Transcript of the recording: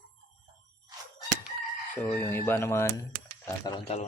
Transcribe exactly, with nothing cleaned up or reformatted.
So yung iba naman, tatalon-talon.